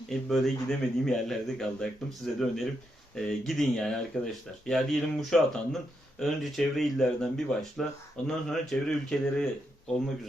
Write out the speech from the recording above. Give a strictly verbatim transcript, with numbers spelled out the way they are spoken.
Hep böyle gidemediğim yerlerde kaldı aklım. Size de önerim. E, gidin yani arkadaşlar. Ya diyelim Muş'a atandın. Önce çevre illerden bir başla. Ondan sonra çevre ülkeleri olmak üzere.